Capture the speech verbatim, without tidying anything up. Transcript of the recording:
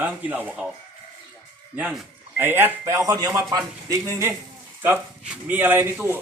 กินเหล้าบ่เขา ยังไอแอดไปเอาข้าวเหนียวมาปั่นติ๊กนึงดิกับมีอะไรในตู้